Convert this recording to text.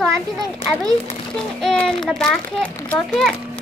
So I'm putting everything in the bucket.